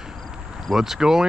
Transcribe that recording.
What's going